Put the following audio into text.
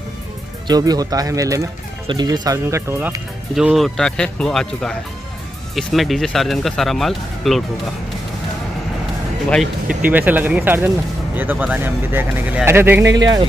जो भी होता है मेले में। तो डीजे सार्जन का टोला जो ट्रक है वो आ चुका है, इसमें डीजे सार्जन का सारा माल लोड होगा। तो भाई कितनी वैसे लग रही है सार्जन में? ये तो पता नहीं, हम भी देखने के लिए आए। अच्छा, देखने के लिए आए हो?